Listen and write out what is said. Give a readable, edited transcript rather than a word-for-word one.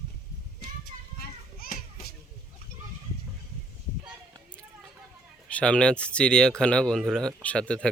সামনে আছে চিড়িয়াখানা বন্ধুরা, সাথে থাক।